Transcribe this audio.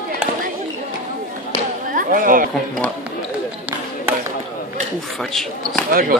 Oh, contre moi. Ouf, fatch. Ah,